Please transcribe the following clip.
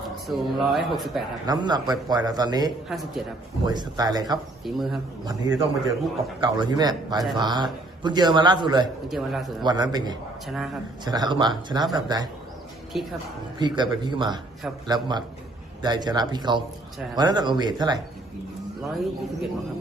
สูง168ครับ น้ำหนักปล่อยๆแล้วตอนนี้ 57ครับ มวยสไตล์อะไรครับ ฝีมือครับ วันนี้จะต้องมาเจอคู่ปรับเก่าเลยใช่ไหมปลายฟ้า เพิ่งเจอมาล่าสุดเลย เพิ่งเจอวันล่าสุดครับ วันนั้นเป็นไง ชนะครับ ชนะก็มา ชนะแบบไหน พลิกครับ พี่เกิดไปพี่ก็มา ครับ แล้วมาได้ชนะพี่เขา ใช่ครับ วันนั้นต่างเวทเท่าไหร่ 121มั้งครับ